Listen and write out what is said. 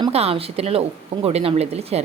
നമുക്ക് ആവശ്യത്തിനുള്ള ഉപ്പും കൂടി നമ്മളിതിൽ ചേർത്ത്.